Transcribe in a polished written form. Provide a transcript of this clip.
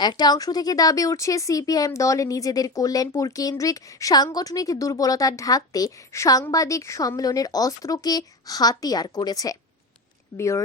একটা অংশ থেকে দাবি উঠছে, সিপিআইএম দল নিজেদের কল্যাণপুর কেন্দ্রিক সাংগঠনিক দুর্বলতা ঢাকতে সাংবাদিক সম্মেলনের অস্ত্রকে হাতিয়ার করেছে। ব্যুরো।